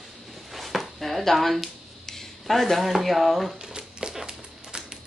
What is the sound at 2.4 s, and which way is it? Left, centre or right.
Speech, centre.